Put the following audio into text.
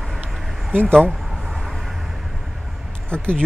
Então, acredito.